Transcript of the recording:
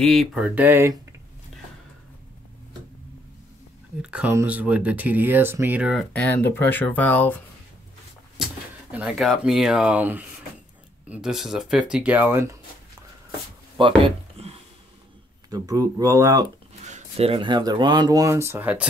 Per day. It comes with the TDS meter and the pressure valve. And I got me, this is a 50-gallon bucket. The Brute rollout. They didn't have the round one, so I had to